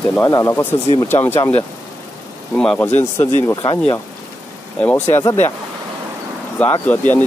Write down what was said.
Thể nói là nó có sơn zin 100% được, nhưng mà còn sơn zin còn khá nhiều. Đấy, mẫu xe rất đẹp. Giá cửa tiền thì